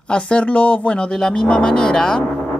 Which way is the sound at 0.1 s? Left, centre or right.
Centre.